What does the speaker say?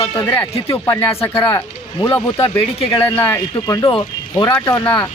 ಅಂತಂದರೆ ಅತಿಥಿ ಉಪನ್ಯಾಸಕರ ಮೂಲಭೂತ ಬೇಡಿಕೆಗಳನ್ನು ಇಟ್ಟುಕೊಂಡು ಹೋರಾಟವನ್ನು.